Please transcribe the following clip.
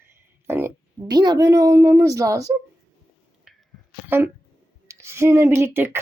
Hani 1000 abone olmamız lazım. Hem sizinle birlikte.